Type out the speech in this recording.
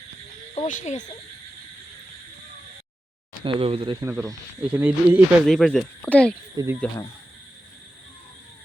অবশ্যই গেছে। হ্যাঁ, এভাবে ধরো, এখানে ধরো, এখানে এই পাশ দিয়ে, এই পাশ দিয়ে। কোথায়? এদিক দিয়ে, হ্যাঁ।